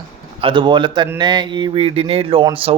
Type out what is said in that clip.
അതുപോലെ തന്നെ ഈ വീടിന് ലോൺ.